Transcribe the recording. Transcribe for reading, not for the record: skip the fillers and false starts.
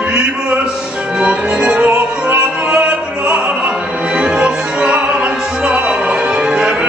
Y beso tu boca de grana, rosa manzana que me.